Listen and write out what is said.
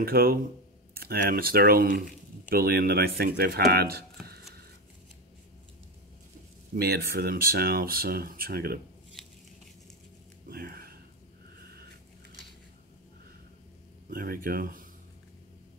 Co. It's their own bullion that I think they've had made for themselves. So I'm trying to get it there. There we go.